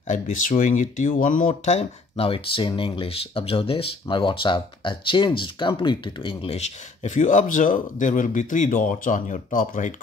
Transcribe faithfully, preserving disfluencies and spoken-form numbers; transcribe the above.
I'd be showing it to you one more time. Now it's in English. Observe this. My WhatsApp has changed completely to English. If you observe, there will be three dots on your top right